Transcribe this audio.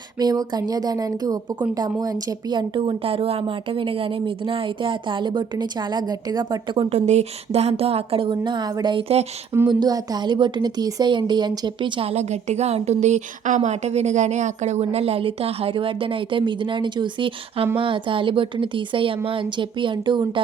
మేము కన్యాదానానికి ఒప్పుకుంటాము అని చెప్పి అంటూ ఉంటారు. ఆ మాట వినగానే మిథున అయితే ఆ తాళిబొట్టుని చాలా గట్టిగా పట్టుకుంటుంది. దాంతో అక్కడ ఉన్న ఆవిడైతే ముందు ఆ తాళిబొట్టుని తీసేయండి అని చెప్పి చాలా గట్టిగా అంటుంది. ఆ మాట వినగానే అక్కడ ఉన్న లలిత, హరివర్ధన్ అయితే మిథునాన్ని చూసి అమ్మ ఆ తాళిబొట్టును తీసేయమ్మా అని చెప్పి అంటూ ఉంటారు.